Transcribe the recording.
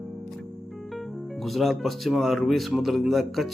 ಗುಜರಾತ್ ಪಶ್ಚಿಮದ ಅರಬ್ಬಿ ಸಮುದ್ರದಿಂದ ಕಚ್.